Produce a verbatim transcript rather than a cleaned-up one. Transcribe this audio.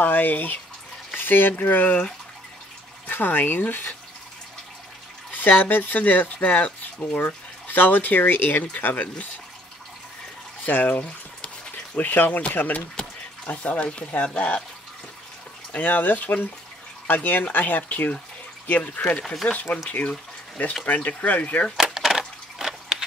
By Sandra Kynes. Sabbats and Esbats for Solitary and Covens. So, with Samhain coming, I thought I should have that. And now this one, again, I have to give the credit for this one to Miss Brenda Crozier.